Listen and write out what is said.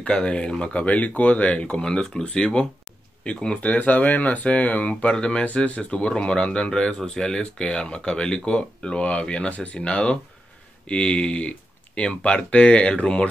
Del Makabelico, del Comando Exclusivo. Y como ustedes saben, hace un par de meses se estuvo rumorando en redes sociales que al Macabélico lo habían asesinado y en parte el rumor